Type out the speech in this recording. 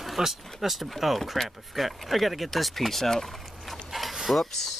Oh crap, I forgot. I gotta get this piece out. Whoops.